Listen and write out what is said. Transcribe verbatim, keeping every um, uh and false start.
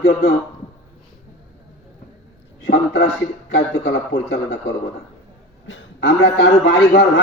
জন্য সন্ত্রাসী কার্যকলাপ পরিচালনা করব না। আমরা কারো বাড়ি ঘর।